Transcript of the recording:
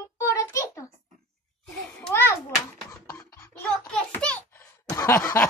Porotitos de su agua. Digo que sí.